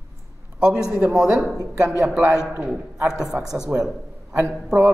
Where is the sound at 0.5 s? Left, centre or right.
Centre.